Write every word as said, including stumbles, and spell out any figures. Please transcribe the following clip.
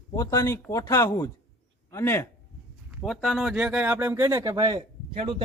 પોતાની કોઠાહૂજ અને પોતાનો જે કંઈ આપણે એમ કહીએ ને કે ભાઈ ખેડૂતે.